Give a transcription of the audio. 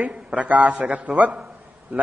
Prakashakatvavat.